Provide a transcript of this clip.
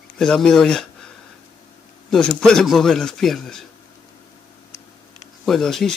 Me da miedo ya. No se pueden mover las piernas. Bueno, así.